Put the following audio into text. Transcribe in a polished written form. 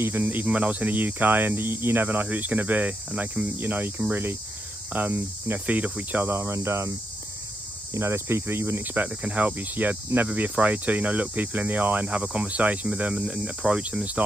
Even when I was in the UK, and you never know who it's going to be, and they can, you know, you can really, you know, feed off each other, and you know, there's people that you wouldn't expect that can help you. So yeah, never be afraid to, you know, look people in the eye and have a conversation with them and approach them and start.